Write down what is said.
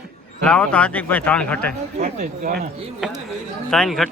લાવો તો હાર્દિકભાઈ, ત્રણ ઘટે, ત્રણ ઘટે.